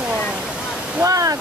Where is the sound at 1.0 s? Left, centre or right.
Right.